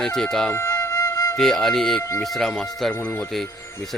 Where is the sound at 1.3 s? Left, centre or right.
Centre.